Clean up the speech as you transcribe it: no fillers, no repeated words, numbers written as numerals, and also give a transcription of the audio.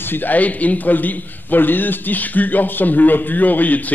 Sit eget indre liv, hvorledes de skyer, som hører dyreriget til.